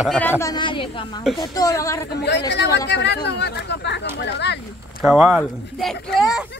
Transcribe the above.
Tirando a nadie, cama. Usted todo lo agarra como que le tira a las personas. Yo te la voy a quebrar, no voy a estar con paja como la Odali. Cabal. ¿De qué?